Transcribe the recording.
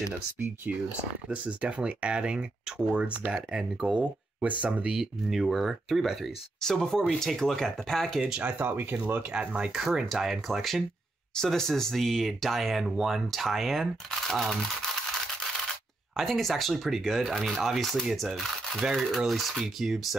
Of Speedcubes. This is definitely adding towards that end goal with some of the newer 3x3s. So before we take a look at the package, I thought we can look at my current Dian collection. So this is the Dian 1 Taian. I think it's actually pretty good. I mean, obviously it's a very early speed cube, so